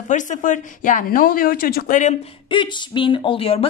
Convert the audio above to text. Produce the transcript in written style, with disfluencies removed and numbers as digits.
0 0. Yani ne oluyor çocuklarım? 3000 oluyor.